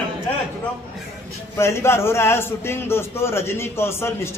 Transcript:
पहली बार हो रहा है शूटिंग दोस्तों। रजनी कौशल मिस्टर।